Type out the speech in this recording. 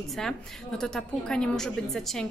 No to ta półka nie może być za cienka.